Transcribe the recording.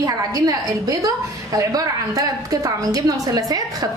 العجينة البيضة عبارة عن 3 قطع من جبنه مثلثات.